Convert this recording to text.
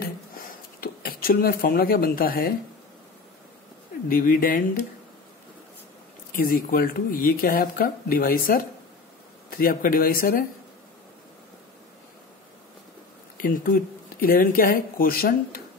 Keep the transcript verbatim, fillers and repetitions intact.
तो एक्चुअल में फॉर्मूला क्या बनता है? Dividend is equal to, ये क्या है आपका डिवाइसर, थ्री आपका डिवाइसर है, इंटू इलेवन क्या है? क्वोशंट।